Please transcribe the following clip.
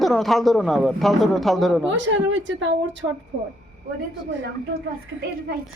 ধরো না, থাল ধরো না, আবার থাল ধরো, থাল ধরো না। বসে রয়েছে, তাও ওর ছটফট। ওটাই তো বললাম, তো আজকে টের পাইছি।